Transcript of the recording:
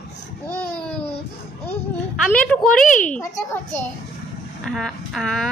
আমি একটু করি। হ্যাঁ।